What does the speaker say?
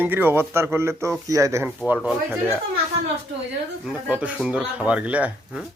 অবতার করলে তো কি হয় দেখেন, পোয়াল টোয়াল ফেলে। মাথা নষ্ট হয়ে যাবে। কত সুন্দর খাবার গিলা।